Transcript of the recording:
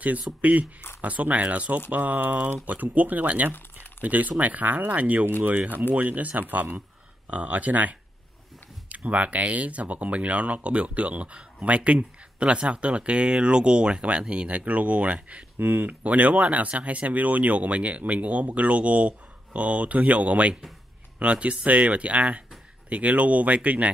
Trên Shopee, và shop này là shop của Trung Quốc các bạn nhé. Mình thấy shop này khá là nhiều người mua những cái sản phẩm ở trên này. Và cái sản phẩm của mình nó có biểu tượng Viking, tức là sao? Tức là cái logo này, các bạn thì nhìn thấy cái logo này. Nếu mà bạn nào xem hay xem video nhiều của mình ấy, mình cũng có một cái logo thương hiệu của mình, nó là chữ C và chữ A. Thì cái logo Viking này.